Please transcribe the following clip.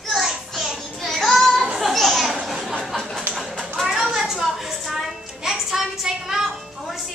Good Sammy, good old Sammy. All right, I'll let you off this time. But next time you take him out, I want to see.